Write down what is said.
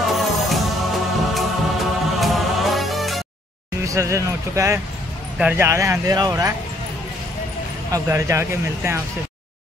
विसर्जन हो चुका है, घर जा रहे हैं, अंधेरा हो रहा है। अब घर जाके मिलते हैं आपसे।